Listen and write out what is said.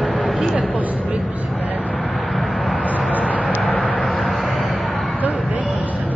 Chi ha costruito questo tempio? Dove vengono?